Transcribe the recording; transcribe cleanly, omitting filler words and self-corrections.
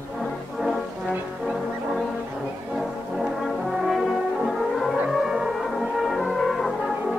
(no speech)